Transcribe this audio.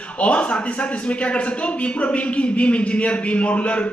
और साथ ही साथ इसमें क्या कर सकते हो, ये पूरा बीम की beam engineer, beam modeller,